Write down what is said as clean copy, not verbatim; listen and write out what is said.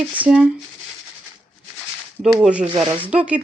Довожу зараз до кипіння.